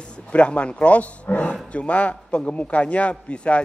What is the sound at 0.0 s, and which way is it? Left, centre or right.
A man's voice, left.